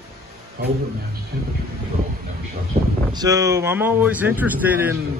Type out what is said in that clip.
Colder man's temperature control never shuts up. So I'm always interested in